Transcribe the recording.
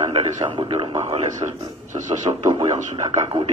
Anda disambut di rumah oleh sesosok tubuh yang sudah kaku.